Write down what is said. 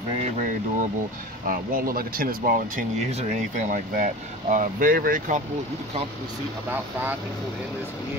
Very, very durable. Won't look like a tennis ball in 10 years or anything like that. Very, very comfortable. You can comfortably seat about 5 people in this vehicle.